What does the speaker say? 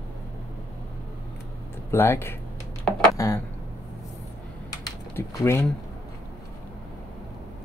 The black and the green.